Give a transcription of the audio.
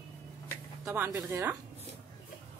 طبعا بالغيره.